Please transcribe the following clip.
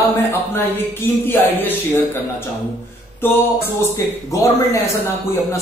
मैं अपना ये कीमती आइडिया शेयर करना चाहूं तो अफसोस के गवर्नमेंट ने ऐसा ना कोई अपना।